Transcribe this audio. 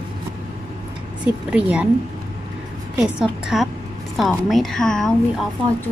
10 เหรียญ Page of Cups 2ไม้เท้า Wheel of Fortune.